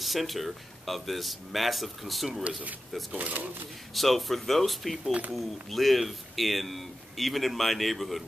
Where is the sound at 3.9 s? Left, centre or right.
Centre.